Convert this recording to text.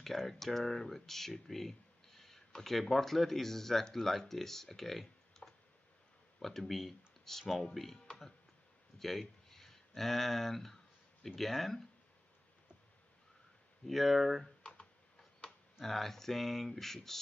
Character, which should be okay. Bartlett is exactly like this, okay, but to be small b, okay. And again here, and I think we should